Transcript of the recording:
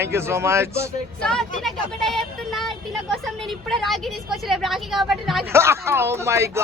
Thank you so much. So తినకి ఒకటే చెప్తున్నా, తిన కోసం నేను ఇప్పుడే రాఖీ తీసుకొచ్చి, రేపు రాఖీ కాబట్టి రాఖీ. Oh my.